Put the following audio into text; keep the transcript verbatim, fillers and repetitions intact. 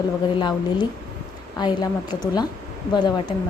वगैरे लावलेली. आईला म्हटलं तुला बरं वाटेल.